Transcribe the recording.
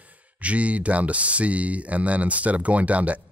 G down to C, and then instead of going down to